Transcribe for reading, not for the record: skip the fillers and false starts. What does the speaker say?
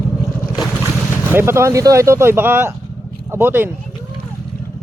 May batuhan dito ay Totoy, baka abutin.